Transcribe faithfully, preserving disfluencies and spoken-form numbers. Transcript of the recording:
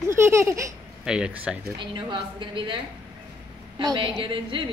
Are you excited? And you know who else is gonna be there? Megan. Megan and Ginny.